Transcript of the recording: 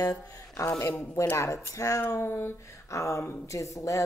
And went out of town, just left.